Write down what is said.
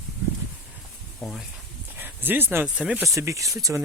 Ось. Звісно, самі по собі кислиці вони.